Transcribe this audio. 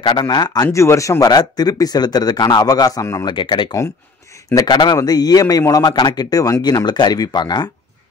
கடனை 5 வருஷம் வரை திருப்பி செலுத்துறதுக்கான அவகாசம் நம்மளுக்கு கிடைக்கும். இந்த கடனை வந்து இஎம்ஐ மூலமாக கணக்கிட்டு வங்கி நம்மளுக்கு அறிவிப்பாங்க.